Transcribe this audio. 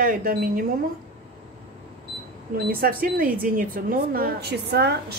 До минимума. Ну, не совсем на единицу, но на часа.